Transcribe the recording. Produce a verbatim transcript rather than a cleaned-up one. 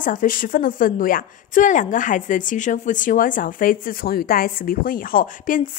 小飞十分的愤怒呀。作为两个孩子的亲生父亲，汪小菲自从与大 S 离婚以后，便。